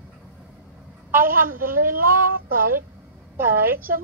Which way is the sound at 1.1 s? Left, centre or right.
Right.